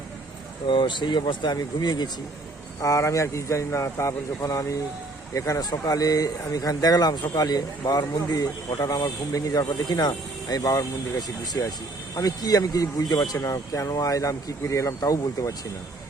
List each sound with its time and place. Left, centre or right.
0.7 s speech: left
2.8 s speech: left